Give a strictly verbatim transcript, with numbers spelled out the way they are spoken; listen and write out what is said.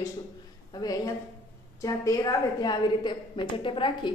હવે અહીંયા જ્યાં તેર આવે ત્યાં આવી રીતે મેજર ટેપ રાખી.